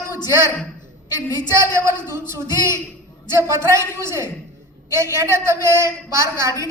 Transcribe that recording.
ઝેર એ નીચા લેવલ સુધી જે પથરાઈ ગયું છે એને તમે બહાર કાઢી.